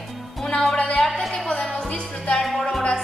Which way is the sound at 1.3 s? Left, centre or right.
Left.